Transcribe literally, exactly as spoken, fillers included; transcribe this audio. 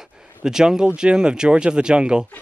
The jungle gym of George of the Jungle.